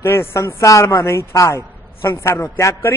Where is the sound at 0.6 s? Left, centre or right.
Left.